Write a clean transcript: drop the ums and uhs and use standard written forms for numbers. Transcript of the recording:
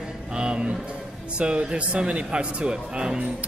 So there's so many parts to it.